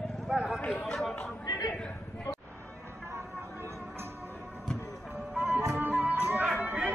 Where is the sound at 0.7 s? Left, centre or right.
Left.